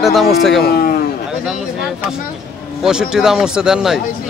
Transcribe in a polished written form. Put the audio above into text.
দাম উঠছে কেমন? 65 দাম উঠছে, দেন নাই?